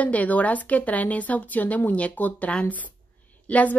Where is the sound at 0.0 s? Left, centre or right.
Left.